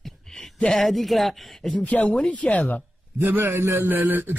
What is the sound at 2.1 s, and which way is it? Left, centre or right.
Speech, left.